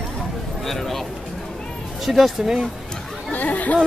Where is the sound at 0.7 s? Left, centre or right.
Centre.